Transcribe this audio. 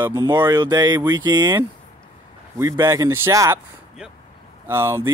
Memorial Day weekend. We back in the shop. Yep.